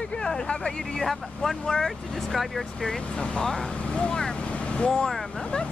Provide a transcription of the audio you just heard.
Good. How about you? Do you have one word to describe your experience so far? Warm. Warm. Oh, that's